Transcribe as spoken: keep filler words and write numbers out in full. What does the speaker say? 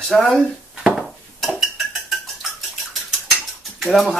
Sal. Le vamos a